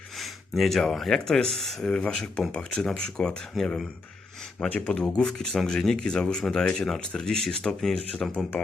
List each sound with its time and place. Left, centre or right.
0.2 s speech: centre
3.6 s speech: centre
4.6 s speech: centre